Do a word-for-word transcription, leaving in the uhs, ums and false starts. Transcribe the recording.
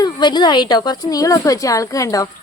വലുതായിട്ടോ, കുറച്ച് നീളമൊക്കെ വെച്ച് ആൾക്ക് കണ്ടോ.